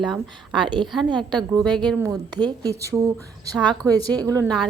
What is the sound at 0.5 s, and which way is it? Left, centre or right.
Speech, centre.